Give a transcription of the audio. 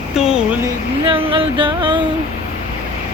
Tulid ng aldaw.